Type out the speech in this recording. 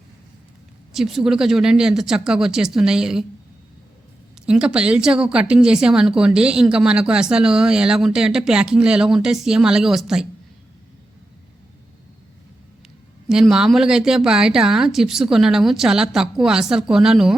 Chips కూడా చూడండి ఎంత చక్కగా వచ్చేస్తున్నాయి. ఇంకా పల్చగా కటింగ్ చేసామనుకోండి, ఇంకా మనకు అసలు ఎలాగుంటాయి అంటే ప్యాకింగ్లో ఎలా ఉంటాయి సేమ్ అలాగే వస్తాయి. నేను మామూలుగా అయితే బయట చిప్స్ కొనడము చాలా తక్కువ, అసలు కొనను.